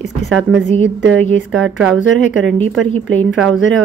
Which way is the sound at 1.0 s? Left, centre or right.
Right.